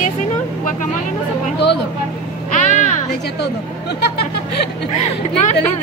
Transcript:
Ese no, guacamole no se puede. Todo. Ah. Le echa todo. No, listo, listo.